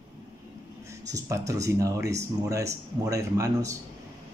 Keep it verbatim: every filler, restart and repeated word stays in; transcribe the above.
Sus patrocinadores Mora, Mora Hermanos.